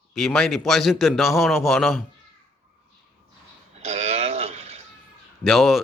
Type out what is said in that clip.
ปีใหม่นี่ปล่อยซิงเกิลเนาะเฮาเนาะพ่อเนาะ เออ เดี๋ยว